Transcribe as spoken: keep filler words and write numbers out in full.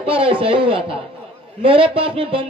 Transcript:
बार ऐसा ही हुआ था, मेरे पास भी बंद।